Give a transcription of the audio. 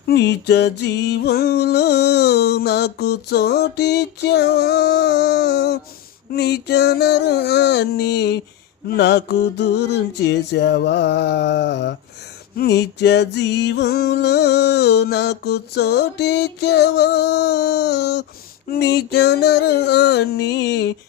నిజ జీవంలో నాకు చోటిచ్చావా, నిజ నరకాన్ని నాకు దూరం చేసావా. నిత్య జీవంలో నాకు చోటిచ్చావా, నిజ నరకాన్ని.